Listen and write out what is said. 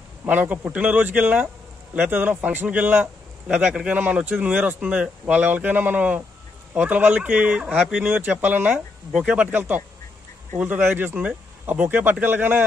మనం ఒక పుట్టినరోజుకి వెళ్ళినా, లేకపోతే ఏదైనా ఫంక్షన్కి వెళ్ళినా, లేదా ఎక్కడికైనా మనం వచ్చేది న్యూ ఇయర్ వస్తుంది, వాళ్ళు ఎవరికైనా మనం అవతల వాళ్ళకి happy new year చెప్పాలన్నా బొకే పట్టుకెళ్తాం, పువ్వులతో తయారు చేస్తుంది. ఆ బొకే పట్టుకెళ్ళగానే.